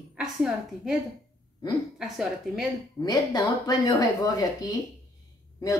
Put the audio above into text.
A senhora tem medo? Hum? A senhora tem medo? Medo não, eu ponho meu revólver aqui, meu.